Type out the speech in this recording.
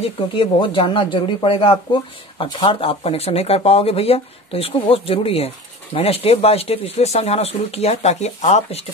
क्योंकि ये बहुत जानना जरूरी पड़ेगा आपको, अर्थात आप कनेक्शन नहीं कर पाओगे भैया, तो इसको बहुत जरूरी है। मैंने step by step इसलिए समझाना शुरू किया है ताकि आप स्टेप।